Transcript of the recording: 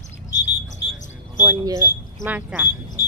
คนเยอะมากจ้ะ